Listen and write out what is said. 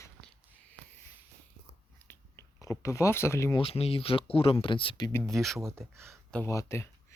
Кропива взагалі можна її вже курам, в принципі, підвішувати, давати.